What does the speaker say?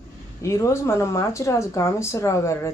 ఈరోజు మనం మాచిరాజు కామేశ్వరరావు గారు.